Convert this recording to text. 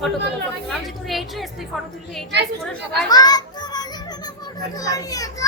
Photo তোলো, photo তোলো। আমি তোর এই ড্রেস, তুই ফটো তুলবি এই ড্রেস পরে সবাই।